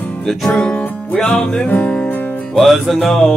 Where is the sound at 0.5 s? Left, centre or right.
Left.